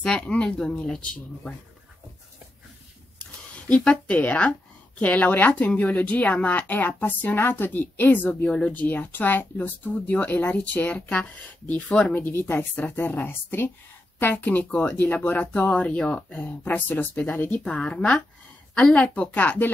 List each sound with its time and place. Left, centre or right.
0.0 s speech: centre
3.6 s speech: centre